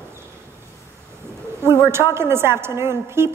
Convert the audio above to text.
We were talking this afternoon, people.